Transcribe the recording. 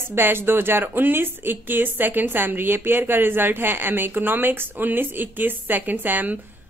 Batch 2019-21 second same reappear का result है। MA economics 19-21 second same.